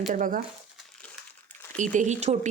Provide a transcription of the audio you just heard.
नंतर बघा, इथे ही छोटी.